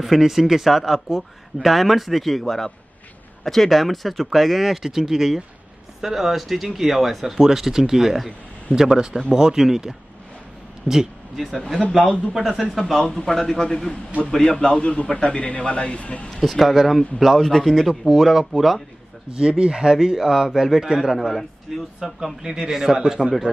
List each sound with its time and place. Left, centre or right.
0.0 s speech: centre
12.0 s a man's voice: left
12.4 s speech: centre
13.0 s a man's voice: centre; by 16.3 s left
16.3 s speech: centre
19.3 s speech: right
23.2 s a man's voice: centre